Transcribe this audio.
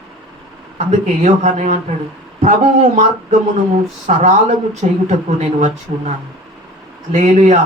అందుకే యోహాను ఏమంటాడు? ప్రభువు మార్గమును సరాలము చేయుటకు నేను వచ్చి ఉన్నాను. హల్లెలూయా.